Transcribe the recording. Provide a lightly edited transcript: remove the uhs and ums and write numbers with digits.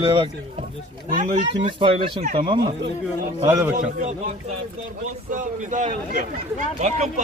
Bak. Bunu da ikiniz paylaşın, tamam mı? Hadi bakalım. Bakın.